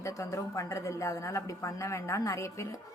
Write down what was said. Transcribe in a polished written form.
எந்த தொந்தரவும் பண்ணுறதில்ல, அதனால் அப்படி பண்ண வேண்டாம்னு நிறைய பேர்.